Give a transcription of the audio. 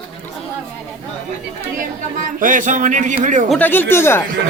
कुठं गेलती का?